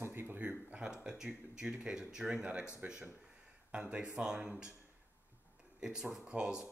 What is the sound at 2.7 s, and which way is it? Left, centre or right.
Speech, centre.